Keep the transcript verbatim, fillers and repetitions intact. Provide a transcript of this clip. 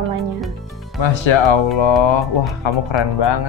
Masya Allah, wah, kamu keren banget.